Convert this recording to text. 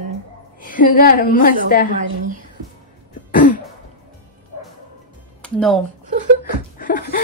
You got a mustache. So funny. No.